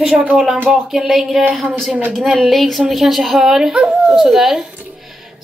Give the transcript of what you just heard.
Försöka hålla han vaken längre. Han är så himla gnällig som ni kanske hör. Och sådär.